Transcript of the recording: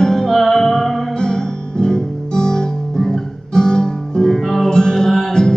Along. Oh, well, I